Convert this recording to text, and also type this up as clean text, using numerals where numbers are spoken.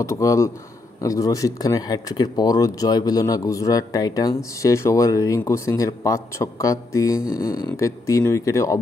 গতকাল রশিদ খানের হ্যাটট্রিকের পরও জয় পেল না গুজরাট টাইটান্স। শেষ ওভারে রিঙ্কু সিংহের 5 ছক্কা 3 উইকেটে।